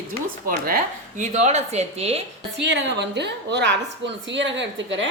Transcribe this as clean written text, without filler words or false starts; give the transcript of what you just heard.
Juice போடுறேன். இதோட சேர்த்து சீரகம் வந்து ஒரு அரை ஸ்பூன் சீரகம் எடுத்துக்கிறேன்.